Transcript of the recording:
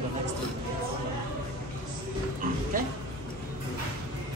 The next 3 minutes. Okay?